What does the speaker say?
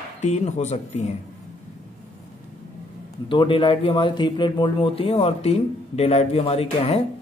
3 हो सकती हैं। 2 डेलाइट भी हमारी 3 प्लेट मोल्ड में होती हैं और 3 डेलाइट भी हमारी क्या है?